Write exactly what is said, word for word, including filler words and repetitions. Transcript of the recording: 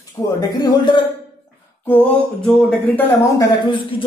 Decree holder को जो डिक्रीटल amount है, की जो।